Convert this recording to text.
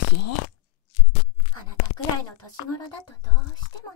あなたくらいの年頃だとどうしても。